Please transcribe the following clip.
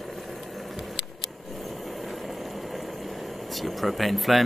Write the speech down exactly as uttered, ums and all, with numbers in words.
See your propane flame.